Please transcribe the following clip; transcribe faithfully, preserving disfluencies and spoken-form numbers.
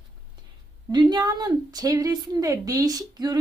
Dünyanın çevresinde değişik